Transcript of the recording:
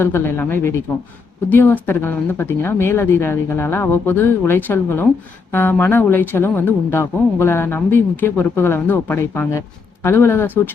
எல்லாமே வெடிக்கும். உத்தியோகஸ்தர்கள் வந்து பார்த்தீங்கன்னா மேலதிகாரிகளால் அவ்வப்போது உளைச்சல்களும் மன உளைச்சலும் வந்து உண்டாகும். உங்களை நம்பி முக்கிய பொறுப்புகளை வந்து ஒப்படைப்பாங்க. அலுவலக